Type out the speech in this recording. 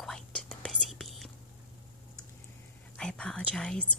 Quite the busy bee. I apologize.